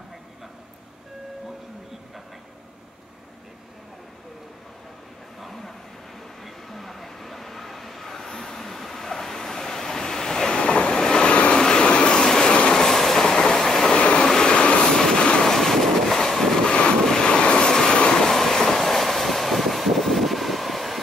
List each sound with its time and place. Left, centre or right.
5.4 s vehicle: centre
12.7 s train: centre
13.6 s train: centre
14.2 s vehicle: centre
15.4 s vehicle: centre
16.6 s waves: left
18.3 s train: centre